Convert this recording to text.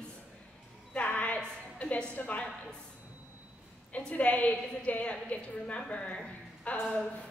That amidst the violence. And today is a day that we get to remember of.